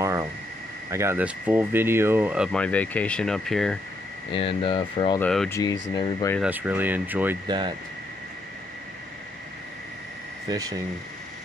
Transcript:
I got this full video of my vacation up here, and for all the OGs and everybody that's really enjoyed that fishing.